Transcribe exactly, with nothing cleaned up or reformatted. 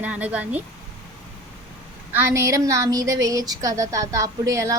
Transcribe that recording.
అనగానే, ఆ నేరం నా మీద వేయొచ్చు కదా తాతా, అప్పుడు ఎలా?